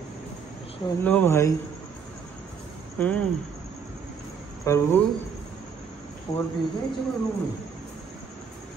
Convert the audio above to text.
चलो भाई। प्रभु और भी है क्या रूम में?